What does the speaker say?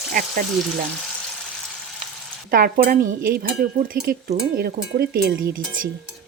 একটা দিয়ে দিলাম। তারপর আমি এইভাবে উপর থেকে একটু এরকম করে তেল দিয়ে দিচ্ছি।